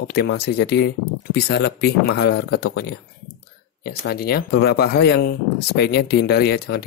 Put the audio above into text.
Optimasi, jadi bisa lebih mahal harga tokonya. Ya, selanjutnya beberapa hal yang sebaiknya dihindari ya, jangan.